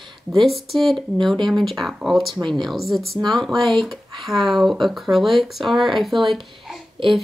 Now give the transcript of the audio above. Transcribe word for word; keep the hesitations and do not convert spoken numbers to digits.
This did no damage at all to my nails. It's not like how acrylics are. I feel like if